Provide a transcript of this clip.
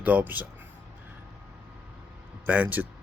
Dobrze. Będzie.